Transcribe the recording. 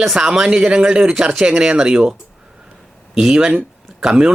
സാമാന്യ ജനങ്ങളുടെ ഒരു ചർച്ച എങ്ങനെയാണെന്നറിയോ? ഈവൻ.